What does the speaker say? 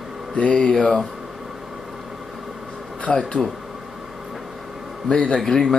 They try to made agreement.